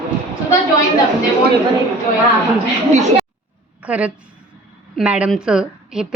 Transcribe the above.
So that join them. They want to join. खरंच मॅडमचं हे.